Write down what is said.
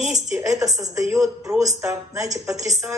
Вместе это создает просто, знаете, потрясающий.